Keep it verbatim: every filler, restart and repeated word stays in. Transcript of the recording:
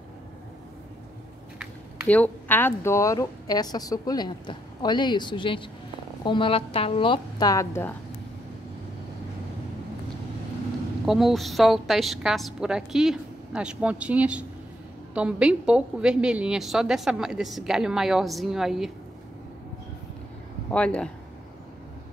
Eu adoro essa suculenta. Olha isso, gente, como ela tá lotada. Como o sol tá escasso por aqui, as pontinhas estão bem pouco vermelhinhas, só dessa, desse galho maiorzinho aí. Olha.